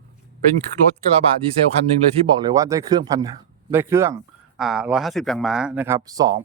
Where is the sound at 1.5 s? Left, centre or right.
Centre.